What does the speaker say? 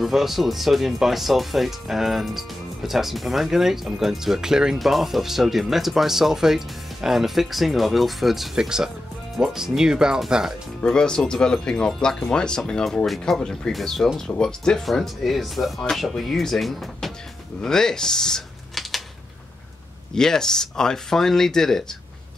Reversal with sodium bisulfate and potassium permanganate. I'm going to do a clearing bath of sodium metabisulfate and a fixing of Ilford's fixer. What's new about that? Reversal developing of black and white, something I've already covered in previous films, but what's different is that I shall be using this. Yes, I finally did it.